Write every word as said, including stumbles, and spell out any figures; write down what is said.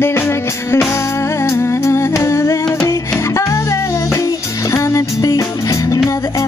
Like love, L V, O L V, honeybee, another.